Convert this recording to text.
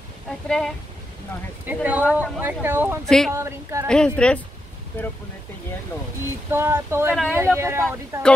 Estrés. No, es estrés. Este ojo empezó a brincar así. Es estrés. Pero ponete hielo. Y todo el día ayer, ahorita.